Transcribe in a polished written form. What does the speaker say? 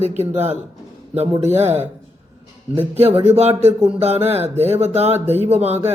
இருக்கின்றாள். நம்முடைய நித்திய வழிபாட்டிற்கு உண்டான தேவதா தெய்வமாக.